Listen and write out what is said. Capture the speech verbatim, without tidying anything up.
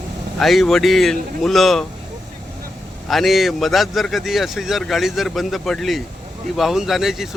आई, वडील, मुलं आणि मधात जर कधी अशी जर गाडी जर बंद पडली, ती वाहून जाण्याची.